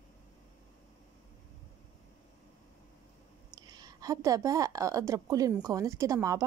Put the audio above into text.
هبدأ بقى اضرب كل المكونات كده مع بعض.